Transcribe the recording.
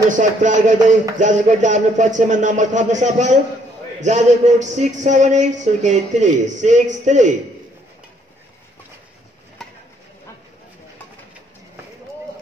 Shirt प्रहार गर्दै जाजरकोटले आफ्नो पक्षमा नम्बर थप्न सफल। जाजरकोट 6 छ भने सुर्खेत 3, 6-3।